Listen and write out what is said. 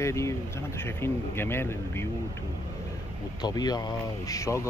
زي ما أنتم شايفين جمال البيوت والطبيعة والشجر.